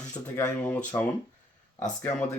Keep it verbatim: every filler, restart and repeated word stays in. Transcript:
থেকে আমি মোহাম্মদ শাওন। আজকে আমাদের।